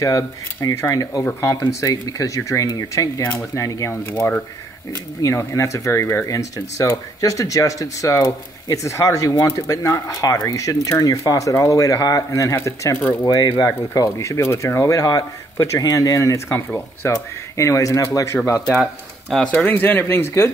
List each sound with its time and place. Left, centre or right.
0.0 s speech: left
5.2 s speech: left
6.2 s speech: left
12.9 s speech: left
13.9 s speech: left
15.0 s speech: left
19.3 s speech: centre; by 20.5 s left